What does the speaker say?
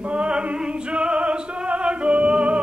I'm just a